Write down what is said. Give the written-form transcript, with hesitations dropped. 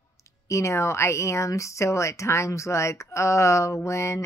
You know, I am still at times like, oh, when